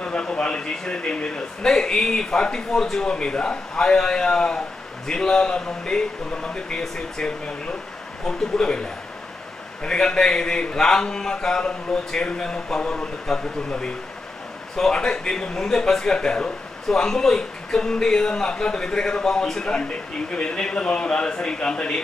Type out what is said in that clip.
తప్ప వాళ్ళు చేసేది ఏం లేదు కదా సార్. అంటే ఈ 44 జీవో మీద ఆయా జిల్లాల నుండి కొంతమంది పిఎస్సీ చైర్మన్లు కోర్టు కూడా వెళ్ళారు. ఎందుకంటే ఇది రానున్న కాలంలో చైర్మన్ పవర్ తగ్గుతున్నది. సో అంటే దీన్ని ముందే పసిగట్టారు. సో అందులో ఇక్కడ నుండి ఏదన్నా అట్లాంటి వ్యతిరేకత భావం వచ్చిందా? అంటే ఇంకా వ్యతిరేకత భావం రాలేదు సార్. ఇంకా అంత.